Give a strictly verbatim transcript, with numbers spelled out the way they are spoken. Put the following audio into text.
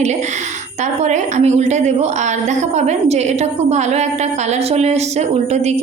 নিলে তারপরে আমি উল্টে দেব, আর দেখা পাবেন যে এটা খুব ভালো একটা কালার চলে এসছে উল্টো দিকে।